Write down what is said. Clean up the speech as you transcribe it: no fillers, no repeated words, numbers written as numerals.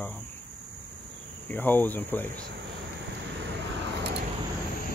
holes in place.